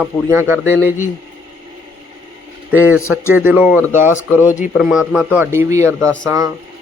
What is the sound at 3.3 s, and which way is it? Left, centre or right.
A man's voice, centre.